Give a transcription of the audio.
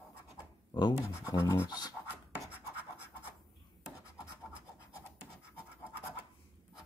Oh, almost.